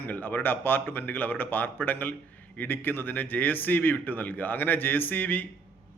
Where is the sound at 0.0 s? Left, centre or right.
Left.